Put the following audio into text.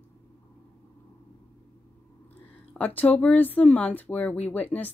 October is the month where we witness